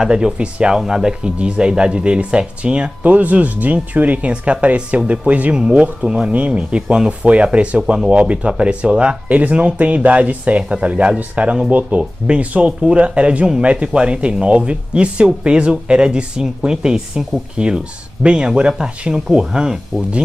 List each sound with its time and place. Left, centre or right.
0.0 s speech: centre
7.8 s speech: centre
8.1 s speech: right